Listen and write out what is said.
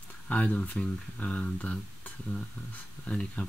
I don't think that any